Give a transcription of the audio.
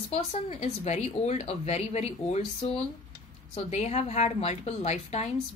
This person is very old, a very, very old soul. So they have had multiple lifetimes.